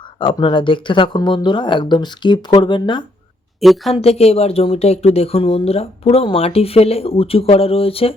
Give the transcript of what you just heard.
আপনারা দেখতে থাকুন বন্ধুরা, একদম স্কিপ করবেন না। এখান থেকে এবার জমিটা একটু দেখুন বন্ধুরা, পুরো মাটি ফেলে উঁচু করা রয়েছে।